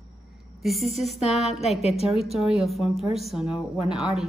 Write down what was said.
This is just not like the territory of one person or one artist.